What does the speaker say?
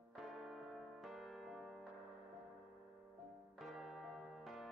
(no speech)